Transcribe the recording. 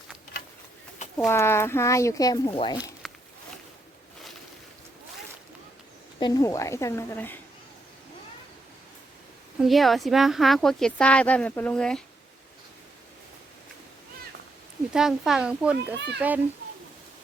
เพราะว่าหาอยู่แคมหวย เป็นหวยทางนั้นก็ได้ ทางเยี่ยวสิมาหาครัวเกียรติทรายตอนนั้นปะลุงเอ้ยอยู่ทางฝั่งพุ่นก็สิเป็น